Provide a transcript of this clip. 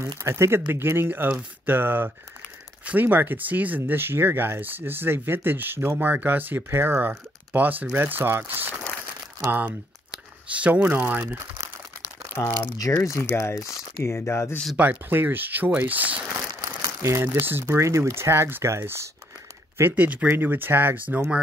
I think at the beginning of the flea market season this year, guys. This is a vintage Nomar Garciaparra Boston Red Sox sewn on jersey, guys. And this is by Player's Choice. And this is brand new with tags, guys. Vintage brand new with tags. Nomar